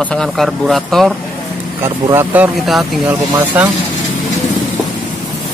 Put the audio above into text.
Pemasangan karburator kita tinggal pemasang.